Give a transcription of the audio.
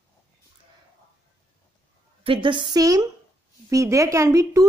With the same, there can be two